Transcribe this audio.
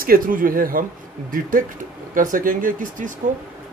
इसके थ्रू जो है हम डिटेक्ट कर सकेंगे किस चीज़ को?